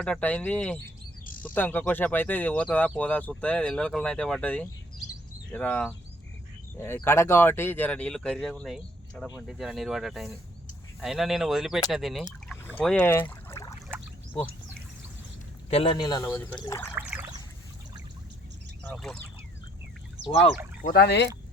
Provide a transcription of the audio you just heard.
పడ్డట్టు అయింది. చూస్తా, ఇంకా కొద్దిసేపు అయితే ఇది పోతుందా పోదా చూస్తా. ఎల్లకలన అయితే పడ్డది. జర కడగ కాబట్టి జర నీళ్ళు కర్రీగా ఉన్నాయి. కడపంటే జర నీరు పడ్డట్టు అయింది. అయినా నేను వదిలిపెట్టిన దీన్ని. పోయే పో, తెల్ల నీళ్ళలో వదిలిపెడితే పో. వావ్, పోతుంది.